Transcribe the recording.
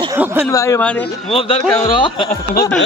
अमन भाई हमारे। Move the camera.